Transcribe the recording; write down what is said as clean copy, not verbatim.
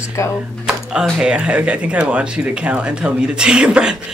Go. Okay, I think I want you to count and tell me to take a breath.